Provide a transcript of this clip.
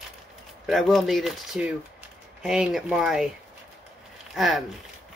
But I will need it to hang my